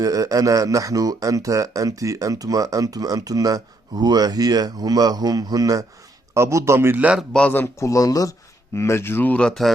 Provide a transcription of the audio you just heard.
Ene, nahnu, ente, enti, entuma, entum, entunne, huve, hiye, huma, hum, hunne. Bu damirler bazen kullanılır. Mecrureten.